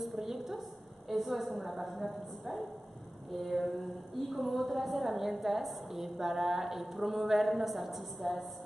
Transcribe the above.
Proyectos. Eso es como la página principal. Y como otras herramientas para promover los artistas.